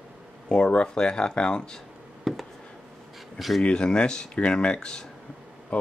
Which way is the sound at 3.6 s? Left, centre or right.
Centre.